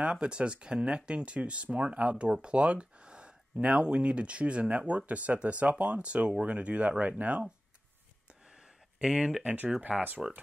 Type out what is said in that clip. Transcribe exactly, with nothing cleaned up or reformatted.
App, it says connecting to Smart Outdoor Plug. Now we need to choose a network to set this up on, so we're gonna do that right now. And enter your password.